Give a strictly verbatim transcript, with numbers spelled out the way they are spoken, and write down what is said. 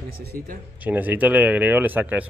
¿Necesita? Si necesita le agrega o le saca eso.